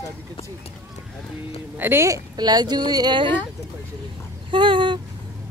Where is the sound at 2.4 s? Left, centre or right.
Right.